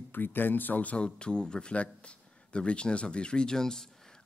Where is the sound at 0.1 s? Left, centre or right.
Left.